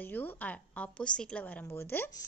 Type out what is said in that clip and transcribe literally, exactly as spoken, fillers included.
ஆப்போசிட்டில் வரும்போது.